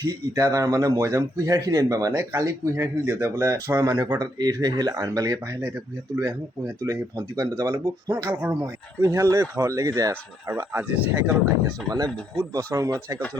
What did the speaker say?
ইটা তাৰমানে মই যাম কুঁহিয়াৰখিনি আনিবা। মানে কালি কুঁহিয়াৰখিনি দেউতাই বোলে ওচৰৰ মানুহৰ তাত এৰি থৈ আহিল, আনিব লাগে পাহিলে। এতিয়া কুঁহিয়াৰটো লৈ আহোঁ, কুঁহিয়াৰটো লৈ আহি ভণ্টিকো আনিব যাব লাগিব। সোনকাল কৰোঁ, মই কুঁহিয়াৰ লৈ ঘৰলৈকে যাই আছোঁ। আৰু আজি চাইকেলত আহি আছোঁ, মানে বহুত বছৰৰ মূৰত চাইকেল।